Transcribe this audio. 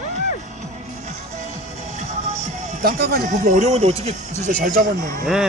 땅강아지 보기 어려운데 어떻게 진짜 잘 잡았네. 네.